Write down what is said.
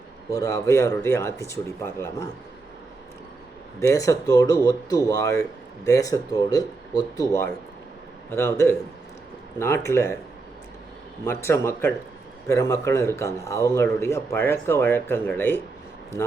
ஒரு ஔவையாருடைய ஆத்திச்சூடி பார்க்கலாமா? தேசத்தோடு ஒத்து வாழ், தேசத்தோடு ஒத்து வாழ். அதாவது நாட்டில் மற்ற மக்கள், பிற மக்களும் இருக்காங்க. அவங்களுடைய பழக்க வழக்கங்களை.